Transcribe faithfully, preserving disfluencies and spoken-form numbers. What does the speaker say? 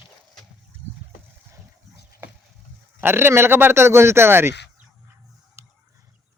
Array, మెలకబడుతుంది గుంజుతే మరి.